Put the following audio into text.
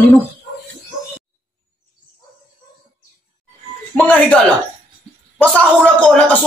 Nino. Mga higala, basahon ako ang.